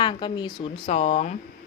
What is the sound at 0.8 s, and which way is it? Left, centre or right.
Speech, left.